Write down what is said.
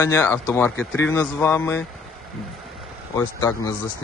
Автомаркет Рівне з вами. Ось так нас.